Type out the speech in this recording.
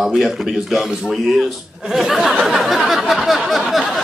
We have to be as dumb as we is.